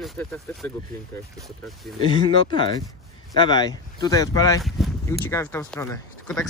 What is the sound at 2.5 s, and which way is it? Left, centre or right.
Speech, centre.